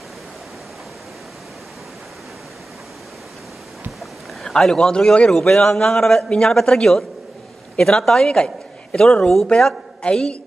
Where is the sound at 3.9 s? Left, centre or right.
Centre.